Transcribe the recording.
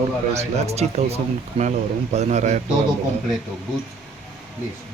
ப்ரைஸில் 60,000க்கு மேலே வரும், 16,000. Todo completo. Good. Please.